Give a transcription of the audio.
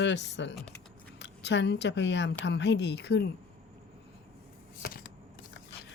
Person ฉันจะพยายามทำให้ดีขึ้น。